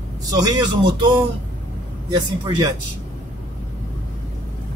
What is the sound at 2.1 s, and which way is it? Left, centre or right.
Speech, centre.